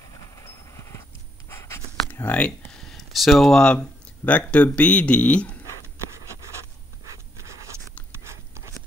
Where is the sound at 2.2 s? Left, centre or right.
Centre.